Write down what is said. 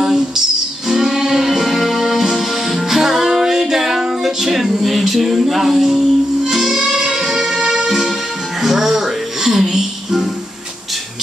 Hurry down the chimney tonight. Hurry. Hurry.